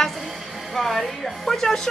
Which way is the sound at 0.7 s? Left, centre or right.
Centre.